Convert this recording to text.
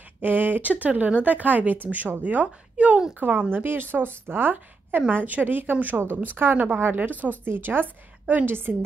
Çıtırlığını da kaybetmiş oluyor. Yoğun kıvamlı bir sosla hemen şöyle yıkamış olduğumuz karnabaharları soslayacağız. Öncesinde.